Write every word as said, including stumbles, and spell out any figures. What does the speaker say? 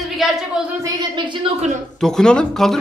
Bir gerçek olduğunu teyit etmek için dokunun. Dokunalım. Kaldır.